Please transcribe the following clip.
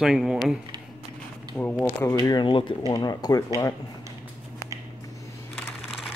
Seen one. We'll walk over here and look at one right quick like.